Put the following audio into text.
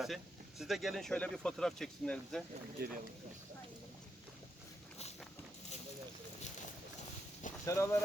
Siz de gelin şöyle bir fotoğraf çeksinler bize. Seralar.